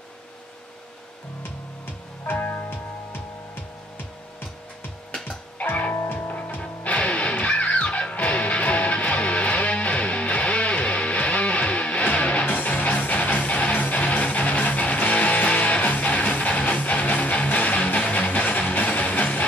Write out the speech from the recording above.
(no speech)